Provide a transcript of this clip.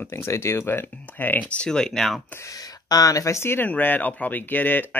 Things I do, but hey, it's too late now. If I see it in red, I'll probably get it.